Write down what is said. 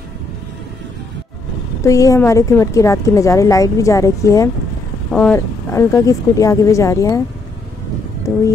तो ये हमारे ऊखीमठ की रात के नज़ारे, लाइट भी जा रखी है और अलका की स्कूटी आगे भी जा रही है। तो ये।